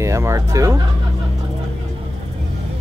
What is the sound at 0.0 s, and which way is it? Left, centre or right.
Speech, centre.